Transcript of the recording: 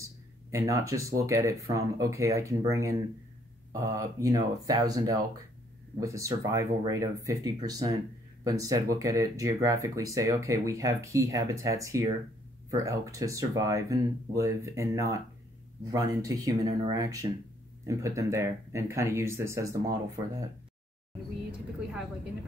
And not just look at it from, okay, I can bring in, 1,000 elk with a survival rate of 50%, but instead look at it geographically, say, okay, we have key habitats here for elk to survive and live and not run into human interaction, and put them there and kind of use this as the model for that. We typically have like